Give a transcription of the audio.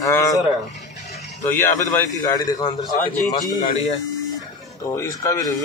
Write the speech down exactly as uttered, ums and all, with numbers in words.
हाँ सर। तो ये आबिद भाई की गाड़ी देखो अंदर से कितनी हाँ जी, जी। मस्त गाड़ी है। तो इसका भी रिव्यू।